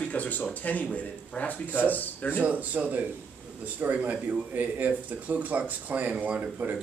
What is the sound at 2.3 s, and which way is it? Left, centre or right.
A man's voice, right.